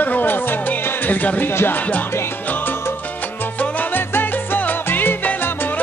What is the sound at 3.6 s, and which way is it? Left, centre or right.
Salsa music, left.